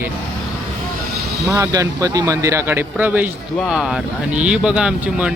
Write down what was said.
महागणपती मंदिराकडे प्रवेशद्वार. आणि ही बघा आमची.